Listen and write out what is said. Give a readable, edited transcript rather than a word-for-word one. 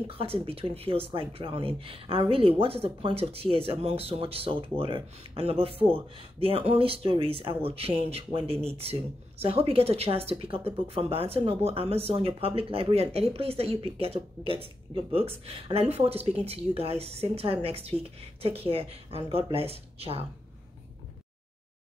Caught in between feels like drowning. And really, what is the point of tears among so much salt water? And number 4, they are only stories and will change when they need to. So I hope you get a chance to pick up the book from Barnes & Noble, Amazon, your public library, and any place that you get your books. And I look forward to speaking to you guys same time next week. Take care and God bless. Ciao.